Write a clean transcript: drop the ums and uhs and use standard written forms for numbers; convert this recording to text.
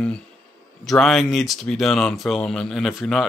Drying needs to be done on filament, and if you're not